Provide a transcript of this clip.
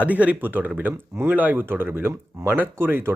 அதிகரிப்பு தொடர்பிலும் மீளாய்வு தொடர்பிலும் மனக்குறை.